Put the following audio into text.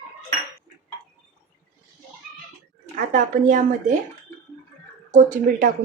आता आपण यामध्ये कोथिंबीर टाकून.